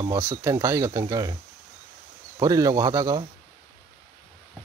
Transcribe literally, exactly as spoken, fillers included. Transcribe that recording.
뭐 스텐 다이 같은 걸 버리려고 하다가.